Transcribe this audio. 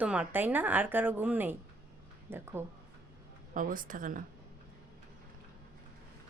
তোমার, তাই না? আর কারো ঘুম নেই। দেখো অবস্থা কেন।